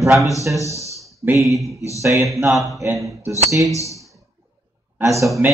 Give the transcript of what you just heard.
Promises made, he saith not, and to seeds as of many.